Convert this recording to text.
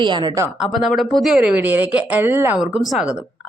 ആണ് കേട്ടോ. അപ്പോൾ നമ്മുടെ പുതിയൊരു വീഡിയോയിലേക്ക് എല്ലാവർക്കും സ്വാഗതം.